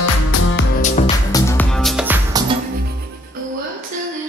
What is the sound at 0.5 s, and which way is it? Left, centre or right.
Music, centre.